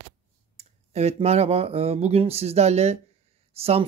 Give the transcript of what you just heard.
Evet, merhaba. Bugün sizlerle Samsung